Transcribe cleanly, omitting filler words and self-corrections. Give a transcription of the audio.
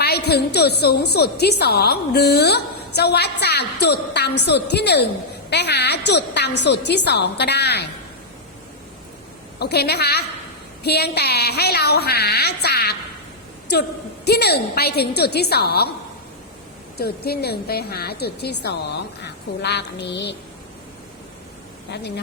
ไปถึงจุดสูงสุดที่ 2 หรือจะวัดจากจุดต่ำสุดที่ 1 ไปหาจุดต่ำสุดที่ 2 ก็ได้ โอเคไหมคะ เพียงแต่ให้เราหาจาก จุดที่ 1 ไปถึงจุดที่ 2 จุดที่ 1 ไปหาจุดที่ 2อ่ะครูลากอันนี้ แป๊บนึงนะ